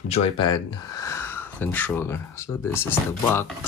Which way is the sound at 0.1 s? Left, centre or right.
Centre.